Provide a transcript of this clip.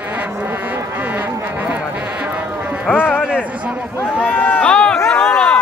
Ҳа, али.